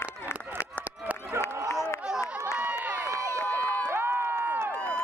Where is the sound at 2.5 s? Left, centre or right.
Right.